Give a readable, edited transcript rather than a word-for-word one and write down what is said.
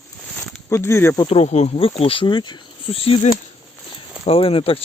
Подвір'я потроху викошують сусіди, але не так.